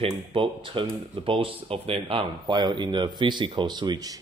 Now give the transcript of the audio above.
Can both turn the both of them on, while in the physical switch,